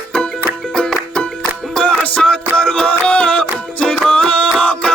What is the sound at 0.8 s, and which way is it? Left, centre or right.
Music, centre.